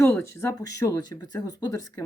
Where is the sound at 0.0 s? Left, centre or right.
Left.